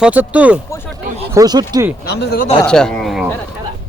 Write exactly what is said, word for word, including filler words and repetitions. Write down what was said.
পঁচাত্তর, পঁয়ষট্টি। আচ্ছা।